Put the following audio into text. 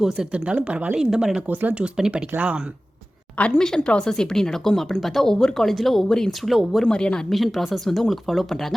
Course எடுத்திருந்தாலும் பரவாயில்ல, இந்த மாதிரியான கோர்ஸ்லாம் சூஸ் பண்ணி படிக்கலாம். அட்மிஷன் ப்ராசஸ் எப்படி நடக்கும் அப்படின்னு பார்த்தா, ஒவ்வொரு காலேஜில், ஒவ்வொரு இன்ஸ்டியூட்டில் ஒவ்வொரு மாதிரியான அட்மிஷன் ப்ராசஸ் வந்து உங்களுக்கு ஃபாலோ பண்ணுறாங்க.